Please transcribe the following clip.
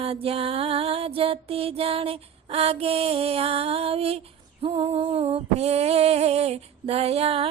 જ્યાં જતી જાણે આગે આવી હું ફે દયા.